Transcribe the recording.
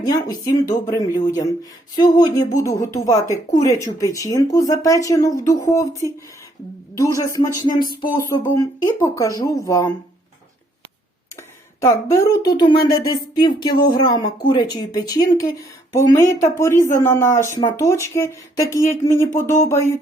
Дня усім добрим людям. Сьогодні буду готувати курячу печінку, запечену в духовці, дуже смачним способом, і покажу вам. Так, беру тут у мене десь пів кілограма курячої печінки, помита, порізана на шматочки, такі, як мені подобаються.